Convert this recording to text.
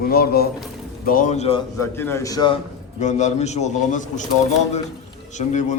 Bunlar da daha önce Zekine işe göndermiş olduğumuz kuşlardandır. Şimdi bunu